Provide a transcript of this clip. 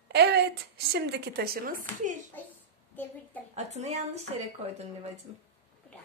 Evet, şimdiki taşımız fil. Ay, devirdim. Atını yanlış yere koydun Livacığım.